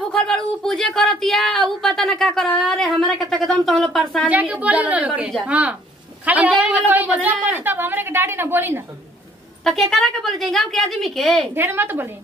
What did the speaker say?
भूखल बाड़ू, उ पूजे करतिया, उ पता ना का कर। अरे हमरा के त एकदम तो हम लोग परेशान जाके बोली ना लोग के। जा। हां, खाली हमरे के हम जाए वालों के बोले बोली ना, जब ना। बोली तब हमरे के डांटी ना, बोली ना। त के करा के बोले जाई, गांव के आदमी के? ढेर मत बोली।